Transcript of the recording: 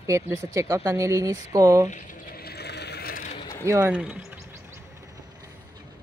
Doon sa check out na nilinis ko. Yun.